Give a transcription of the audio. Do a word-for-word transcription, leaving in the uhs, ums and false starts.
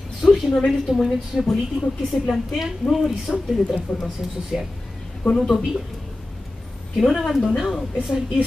Surgen nuevamente estos movimientos sociopolíticos que se plantean nuevos horizontes de transformación social, con utopía, que no han abandonado esas,